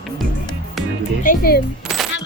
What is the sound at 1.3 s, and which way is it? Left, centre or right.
Speech, left.